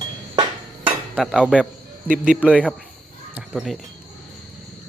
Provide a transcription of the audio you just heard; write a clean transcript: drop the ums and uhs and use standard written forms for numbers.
ตัดเอาแบบดิบๆเลยครับ ตัวนี้